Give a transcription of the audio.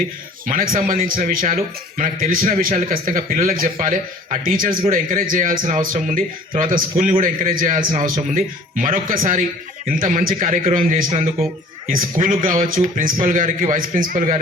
మనకు సంబంధించిన విషయాలు, మనకు తెలిసిన విషయాలు ఖచ్చితంగా పిల్లలకు చెప్పాలి. ఆ టీచర్స్ కూడా ఎంకరేజ్ చేయాల్సిన అవసరం ఉంది. తర్వాత స్కూల్ని కూడా ఎంకరేజ్ చేయాల్సిన అవసరం ఉంది. మరొక్కసారి ఇంత మంచి కార్యక్రమం చేసినందుకు ఈ స్కూల్కి కావచ్చు, ప్రిన్సిపల్ గారికి, వైస్ ప్రిన్సిపల్ గారికి.